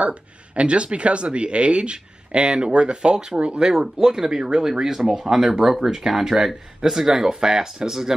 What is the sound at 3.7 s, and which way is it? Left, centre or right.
Speech, centre.